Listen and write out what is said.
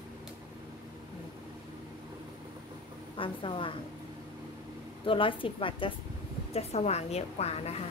ความสว่าง ตัว 110 วัตต์จะสว่างเยอะกว่านะคะ